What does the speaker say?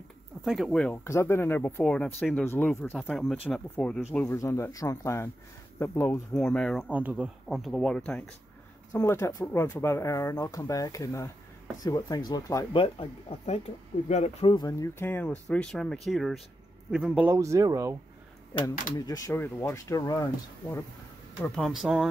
I think it will, because I've been in there before and I've seen those louvers. I think I mentioned that before. There's louvers under that trunk line that blows warm air onto the water tanks. So I'm gonna let that run for about an hour, and I'll come back and see what things look like. But I think we've got it proven you can with 3 ceramic heaters, even below zero. And let me just show you, the water still runs. Water pumps on.